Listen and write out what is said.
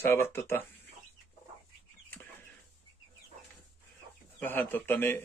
Saavat vähän.